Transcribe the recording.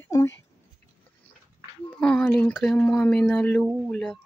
Ой, маленькая мамина Люля.